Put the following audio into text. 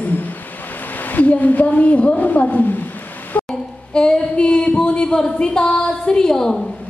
Yang kami hormati FKIP Universitas Riau.